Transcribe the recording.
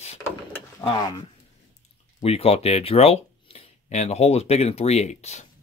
What do you call it there? Drill. And the hole was bigger than 3/8.